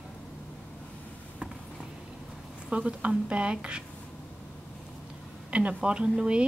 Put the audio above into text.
Focus on back and the bottom way.